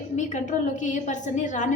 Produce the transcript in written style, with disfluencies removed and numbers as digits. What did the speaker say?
మీ కంట్రోల్లోకి ఏ పర్సన్ని రాని.